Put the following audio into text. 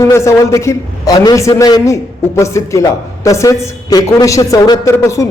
सवाल देखील अनिल सिन्हा यांनी उपस्थित केला. तसेच 1974 पासून.